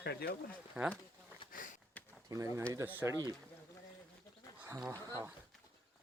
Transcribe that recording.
હા, ધીમે ધીમે હજી તો સડી. હા.